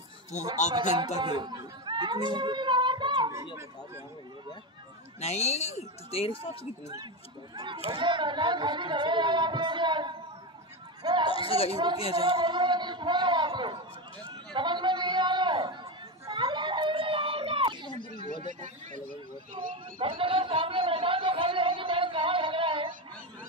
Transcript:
वो अब जनता के कितनी होगी? नहीं तो तेरे हिसाब से कितनी? कहाँ से गई होगी? अच्छा। समझ में नहीं आ रहा है। कम से कम सामने मैदान तो खाली होगी, मैं कहाँ लग रहा है।